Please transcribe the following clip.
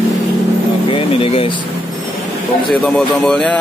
Oke, ini dia guys. Fungsi tombol-tombolnya.